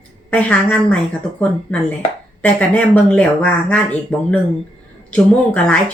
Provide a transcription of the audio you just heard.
ไปหางานใหม่ค่ะทุกคนนั่นแหละ แต่ก็แนมเบิ่งแล้วว่างานอีกหม่องหนึ่งชั่วโมงก็หลาย